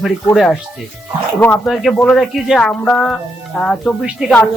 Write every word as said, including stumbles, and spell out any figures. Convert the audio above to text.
করে আসছে। এবং আপনাদেরকে বলে রাখি যে আমরা চব্বিশ থেকে আট।